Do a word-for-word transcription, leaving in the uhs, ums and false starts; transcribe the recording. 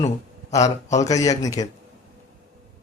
আর Alka ইয়াগনিকের।